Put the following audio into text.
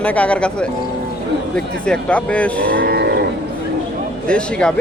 কাকার কাছে দেখতেছি একটা বেশ দেশি গাভী।